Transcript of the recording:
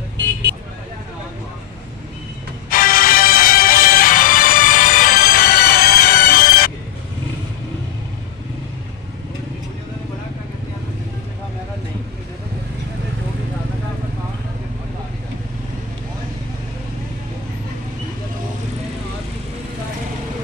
(no speech)